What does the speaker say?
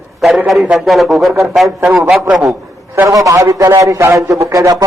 कार्यकारी संचालक घुगरकर साहेब, सर्व विभाग प्रमुख, सर्व महाविद्यालय आणि शाळांचे मुख्याध्यापक.